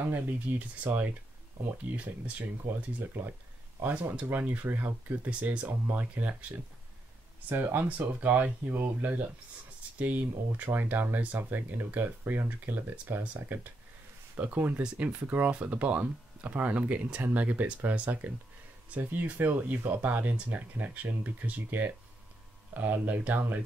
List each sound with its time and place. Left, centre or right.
0.1 s speech: right
2.0 s speech: right
2.7 s speech: right
7.8 s speech: right
19.3 s speech: right